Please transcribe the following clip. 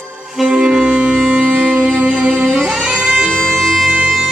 (no speech)